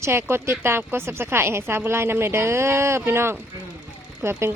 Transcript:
แชร์ กดติดตาม กดซับสไครบ์ให้สาวบัวลายนำแหน่เด้อพี่น้อง เพื่อเป็น